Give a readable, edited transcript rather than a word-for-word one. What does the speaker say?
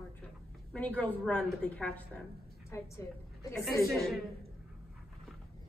Many girls run, but they catch them. Type 2. Excision.